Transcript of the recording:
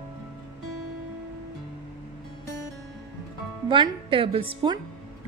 1 tablespoon.